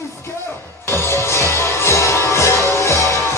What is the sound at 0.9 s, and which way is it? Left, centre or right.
Music, left.